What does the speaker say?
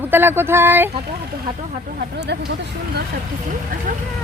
আবুতলা কোথায়? হাঁটো হাঁটো হাঁটো হাঁটো হাঁটো, দেখো কত সুন্দর সবকিছু। আসো।